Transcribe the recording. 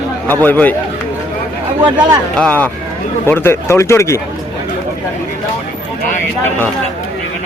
ആ, പോയി പോയി. ആ, കൊടുത്ത് തൊളിച്ചു കൊടുക്കി. ആ.